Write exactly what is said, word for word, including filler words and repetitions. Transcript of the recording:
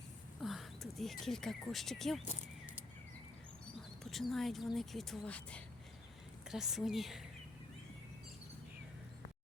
О, тут є кілька кущиків. От, починають вони квітувати. Красуні.